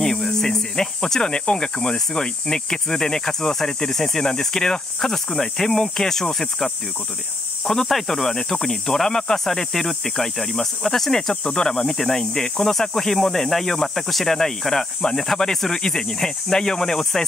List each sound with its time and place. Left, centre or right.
0.0 s speech: centre